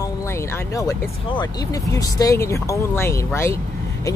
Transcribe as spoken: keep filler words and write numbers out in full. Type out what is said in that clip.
Own lane. I know it. It's hard. Even if you're staying in your own lane, right? And